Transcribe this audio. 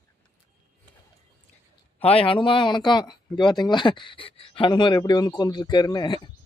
Hi Hanuma, வணக்கம். இங்கே பார்த்தீங்களா ஹனுமார் எப்படி வந்து உட்காந்துட்டு இருக்காருன்னு.